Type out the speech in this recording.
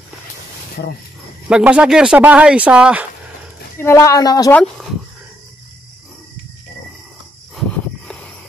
Nagmasakir sa bahay sa kinalaan ng aswang.